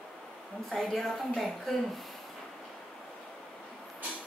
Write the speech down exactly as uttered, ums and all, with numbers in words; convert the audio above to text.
สงสัยเดี๋ยวเราต้องแบ่งครึ่ง